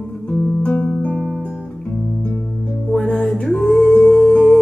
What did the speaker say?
When I dream.